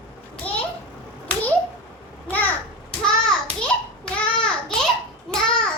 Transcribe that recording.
গে, ঘি, না, ধ, গে, না, গে, না।